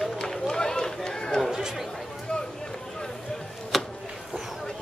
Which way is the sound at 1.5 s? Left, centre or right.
Centre.